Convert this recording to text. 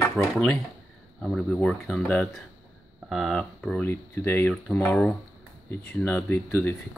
Properly. I'm going to be working on that probably today or tomorrow. It should not be too difficult.